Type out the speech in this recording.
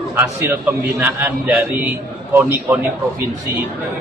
Hasil pembinaan dari KONI-KONI provinsi itu.